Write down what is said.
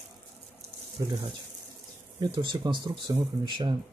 прилегать. Эту всю конструкцию мы помещаем.